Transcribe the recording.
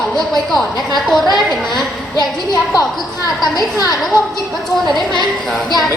เลือกไว้ก่อนนะคะ ตัวแรกเห็นไหมอย่างที่พี่ยักษ์บอกคือขาดแต่ไม่ขาดน้องโอมหยิบมาโชว์หน่อยได้ไหม ครับ อยาก